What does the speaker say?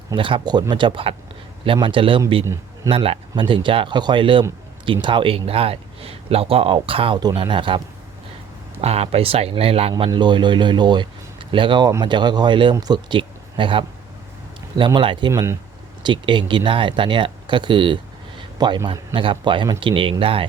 นะครับ ขนมันจะผัดและมันจะเริ่มบินนั่นแหละ มันถึงจะค่อยๆเริ่มกินข้าวเองได้ เราก็เอาข้าวตัวนั้นนะครับ ไปใส่ในรังมันโรยโรยโรยโรยแล้วก็มันจะค่อยๆเริ่มฝึกจิกนะครับ แล้วเมื่อไหร่ที่มันจิกเองกินได้ ตอนนี้ก็คือ ปล่อยมันนะครับ ปล่อยให้มันกินเองได้